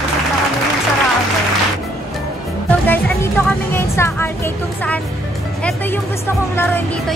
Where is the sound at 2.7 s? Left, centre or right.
Centre.